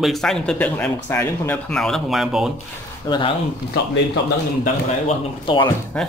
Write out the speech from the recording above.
3ខ្សែខ្ញុំទៅពាក់ខ្លួនឯងមួយខ្សែអញ្ចឹងសម្រាប់ថ្នោតណាពុកម៉ែបងប្អូនតែថាធ្លាប់លេងធ្លាប់ដឹងខ្ញុំមិនដឹងតែរបស់ខ្ញុំផ្ទាល់ណា។